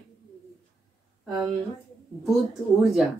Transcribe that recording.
भूत ऊर्जा।